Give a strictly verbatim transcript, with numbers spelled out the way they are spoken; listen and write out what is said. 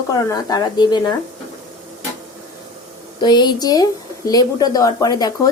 করো না তারা দেবে না। তো এই যে লেবুটা দেওয়ার পরে দেখো।